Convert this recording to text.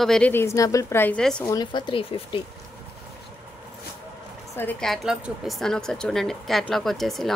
Very reasonable prices, only for 350. So అది catalogue చూపిస్తాను, ఒకసారి చూడండి. క్యాట్లాగ్ వచ్చేసి ఇలా.